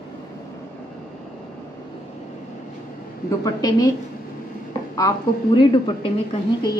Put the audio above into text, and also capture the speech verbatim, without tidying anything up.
दुपट्टे में आपको पूरे दुपट्टे में कहीं कहीं।